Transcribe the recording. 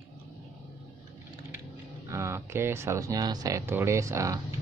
Oke, statusnya saya tulis.